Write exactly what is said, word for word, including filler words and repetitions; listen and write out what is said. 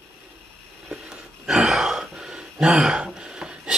No, no.